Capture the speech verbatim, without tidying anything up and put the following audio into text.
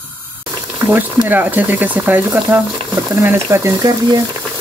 गोश्त मेरा अच्छे तरीके से फ्राई चुका था, बर्तन मैंने इसका चेंज कर दिया।